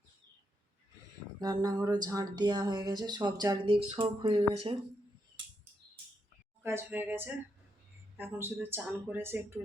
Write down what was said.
রান্নাঘরও ঝাঁট দেওয়া হয়ে গেছে, সব চারিদিক সব হয়ে গেছে, কাজ হয়ে গেছে। এখন শুধু চান করে এসে একটু।